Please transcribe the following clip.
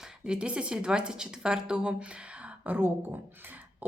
2024 року.